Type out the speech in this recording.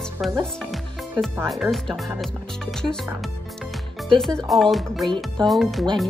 For a listing because buyers don't have as much to choose from. This is all great though when